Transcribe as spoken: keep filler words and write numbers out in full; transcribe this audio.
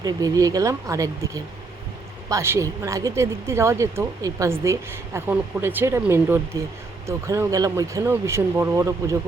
বেরিয়ে গেলাম আর একদিকে পাশেই, মানে আগে তো এদিক দিয়ে যাওয়া যেত এই পাশ দিয়ে, এখন করেছে এটা মেন রোড দিয়ে। তো ওখানেও গেলাম, ওইখানেও ভীষণ বড় বড় পুজো।